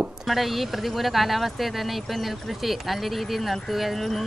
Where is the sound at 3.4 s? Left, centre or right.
Centre.